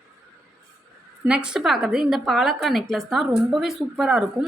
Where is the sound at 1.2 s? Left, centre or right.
Centre.